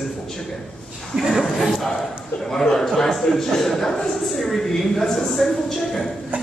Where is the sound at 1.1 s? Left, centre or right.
Centre.